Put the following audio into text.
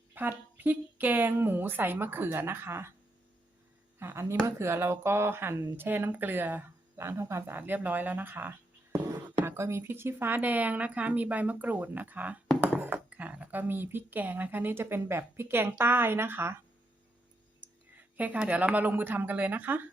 ผัดพริกแกงหมูใส่มะเขือนะคะ ค่ะอันนี้มะเขือเราก็หั่นแช่น้ำเกลือล้างทำความสะอาดเรียบร้อยแล้วนะคะ ค่ะก็มีพริกชี้ฟ้าแดงนะคะ มีใบมะกรูดนะคะ ค่ะแล้วก็มีพริกแกงนะคะ นี่จะเป็นแบบพริกแกงใต้นะคะ โอเคค่ะ เดี๋ยวเรามาลงมือทำกันเลยนะคะ